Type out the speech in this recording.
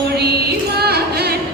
ഒഴിവാകട്ടെ.